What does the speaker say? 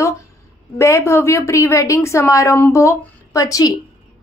બે ભવ્ય pre wedding સમારંભો પછી.